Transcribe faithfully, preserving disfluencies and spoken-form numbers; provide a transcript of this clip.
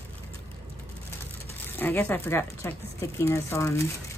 And I guess I forgot to check the stickiness on.